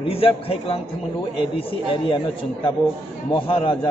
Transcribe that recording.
Reserve khai kwlang thangmani o ADC area no chwng tabuk Maharaja.